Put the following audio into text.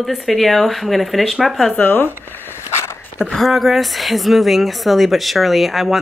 This video, I'm gonna finish my puzzle. The progress is moving slowly but surely. I want